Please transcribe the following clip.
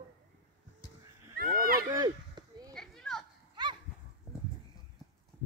Bra Robin!